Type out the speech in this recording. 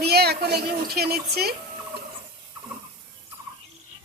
দিয়ে এখন এগুলো উঠিয়ে নিচ্ছি।